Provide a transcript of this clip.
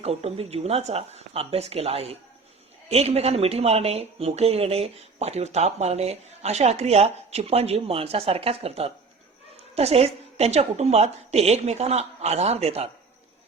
कौटुंबिक जीवनाचा अभ्यास केला आहे. एकमेकांना मिठी मारणे, मुके घेणे, पाठीवर थाप मारणे अशा क्रिया चिंपांझी माणसासारख्याच करतात. तसेच त्यांच्या कुटुंबात ते एकमेकांना आधार देतात.